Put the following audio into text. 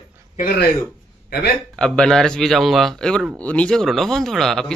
क्या कर रहे हो तू? अब बनारस भी जाऊंगा। एक बार नीचे करो ना फोन थोड़ा, आपकी।